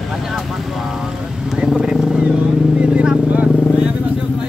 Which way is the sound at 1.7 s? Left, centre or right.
Centre.